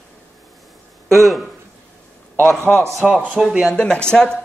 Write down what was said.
Ön, arxa, sağ, sol deyəndə məqsəd.